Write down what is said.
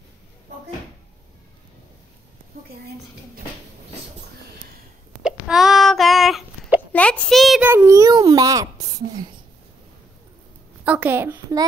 Okay. Okay, I am sitting. Okay. Let's see the new maps. Okay.